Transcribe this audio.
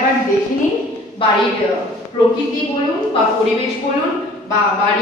একবার দেখে নিন বাড়ির প্রকৃতি বলুন বা পরিবেশ বলুন বা বাড়ির।